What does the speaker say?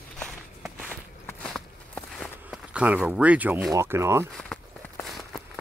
Kind of a ridge I'm walking on.